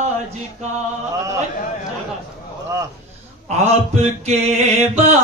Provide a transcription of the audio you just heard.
का। आपके।